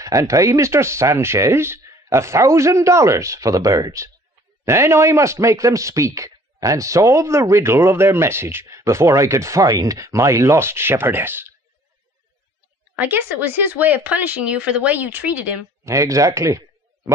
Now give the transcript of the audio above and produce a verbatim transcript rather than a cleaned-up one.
And pay Mister Sanchez a thousand dollars for the birds. Then I must make them speak and solve the riddle of their message before I could find my lost shepherdess. I guess it was his way of punishing you for the way you treated him. Exactly.